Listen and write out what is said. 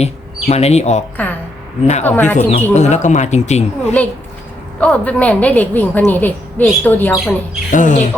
มันไอ้นี่ออก ค่ะ น่าออกที่สุดเนาะ แล้วก็มาจริงๆ เออแล้วก็มาจริง เลขโอ้แม่นได้เลขวิ่งคนนี้เลขตัวเดียวคนนี้ เออ เลข